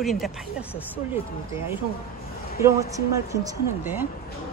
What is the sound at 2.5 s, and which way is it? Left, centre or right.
Speech, left.